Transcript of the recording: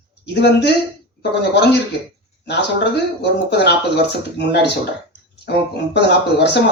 இது வந்து இப்போ கொஞ்சம் குறைஞ்சிருக்கு. நான் சொல்கிறது ஒரு 30-40 வருஷத்துக்கு முன்னாடி சொல்கிறேன். 30-40 வருஷமாக.